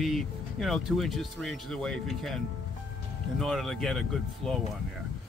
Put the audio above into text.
Be, you know, 2 inches, 3 inches away if you can, in order to get a good flow on there.